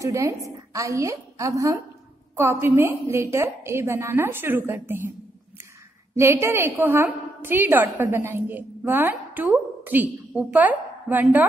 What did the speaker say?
Students, आइए अब हम कॉपी में लेटर ए बनाना शुरू करते हैं। लेटर ए को हम 3 डॉट पर बनाएंगे। 1 2 3, ऊपर 1 डॉट।